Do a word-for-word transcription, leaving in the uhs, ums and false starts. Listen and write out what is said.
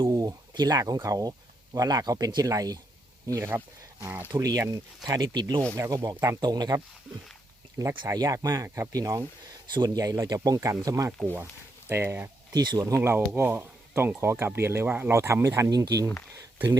ดูที่รากของเขาว่ารากเขาเป็นเช่นไร นี่แหละครับ ทุเรียนถ้าได้ติดโรคแล้วก็บอกตามตรงนะครับ รักษายากมากครับพี่น้องส่วนใหญ่เราจะป้องกันซะมากกว่าแต่ที่สวนของเราก็ต้องขอกราบเรียนเลยว่าเราทำไม่ทันจริงๆถึง